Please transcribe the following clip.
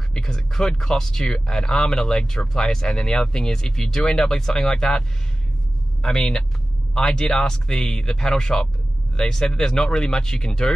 because it could cost you an arm and a leg to replace. And then the other thing is, if you do end up with something like that, I mean, I did ask the panel shop, they said that there's not really much you can do.